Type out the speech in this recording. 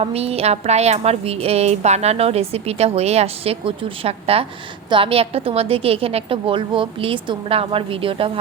আমি প্রায় আমার এই বানানো রেসিপিটা হয়ে আসছে কচুর শাকটা। তো আমি একটা তোমাদেরকে এখানে একটা বলবো, প্লিজ তোমরা আমার ভিডিওটা।